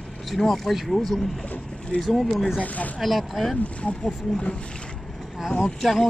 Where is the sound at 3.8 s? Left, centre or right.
Left.